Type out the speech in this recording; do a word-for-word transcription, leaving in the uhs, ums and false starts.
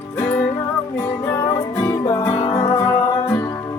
Meow, meow, tiba.